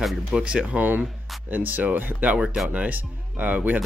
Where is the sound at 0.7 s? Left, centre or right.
Right.